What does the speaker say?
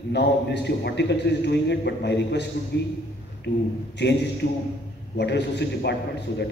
Now Ministry of Horticulture is doing it, but my request would be to change it to Water Resources Department so that